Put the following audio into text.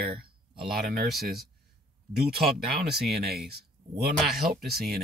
A lot of nurses do talk down to CNAs, will not help the CNA.